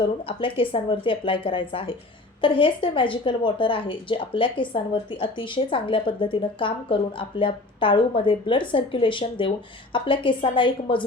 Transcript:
करून आपल्या केसांवरती अप्लाय करायचा आहे. तर हेच ते मॅजिकल वॉटर आहे जे आपल्या केसांवरती अतिशय चांगल्या पद्धतीनं काम करून आपल्या टाळूमध्ये ब्लड सर्क्युलेशन देऊन आपल्या केसांना एक मजबूत.